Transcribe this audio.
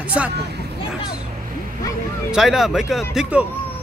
Sat. Yes. China, make a TikTok.